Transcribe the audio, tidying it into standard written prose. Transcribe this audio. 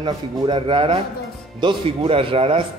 Una figura rara, dos figuras raras.